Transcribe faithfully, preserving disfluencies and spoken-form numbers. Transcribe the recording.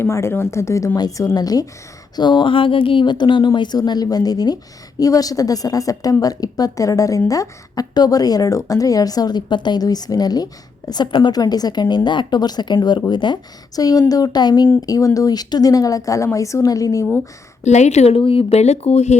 ಮಾಡಿರುವಂಥದ್ದು ಇದು ಮೈಸೂರಿನಲ್ಲಿ. ಸೊ ಹಾಗಾಗಿ ಇವತ್ತು ನಾನು ಮೈಸೂರಿನಲ್ಲಿ ಬಂದಿದ್ದೀನಿ. ಈ ವರ್ಷದ ದಸರಾ ಸೆಪ್ಟೆಂಬರ್ ಇಪ್ಪತ್ತೆರಡರಿಂದ ಅಕ್ಟೋಬರ್ ಎರಡು, ಅಂದರೆ ಎರಡು ಸಾವಿರದ ಇಪ್ಪತ್ತೈದು ಇಸ್ವಿನಲ್ಲಿ ಸೆಪ್ಟೆಂಬರ್ ಟ್ವೆಂಟಿ ಸೆಕೆಂಡಿಂದ ಅಕ್ಟೋಬರ್ ಸೆಕೆಂಡ್ವರೆಗೂ ಇದೆ. ಸೊ ಈ ಒಂದು ಟೈಮಿಂಗ್, ಈ ಒಂದು ಇಷ್ಟು ದಿನಗಳ ಕಾಲ ಮೈಸೂರಿನಲ್ಲಿ ನೀವು ಲೈಟ್ಗಳು, ಈ ಬೆಳಕು.